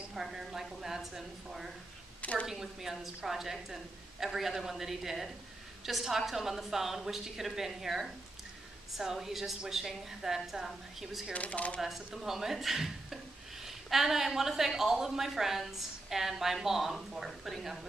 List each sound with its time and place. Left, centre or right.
0.1 s a woman's voice: centre
11.3 s speech: left
11.8 s speech: centre